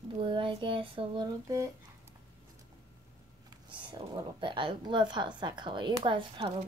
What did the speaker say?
Blue, I guess, a little bit. Just a little bit. I love how it's that color. You guys probably